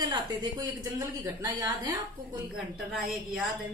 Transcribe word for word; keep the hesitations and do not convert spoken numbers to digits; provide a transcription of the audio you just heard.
आते थे? कोई एक जंगल की घटना याद है आपको कोई? घटना एक याद है।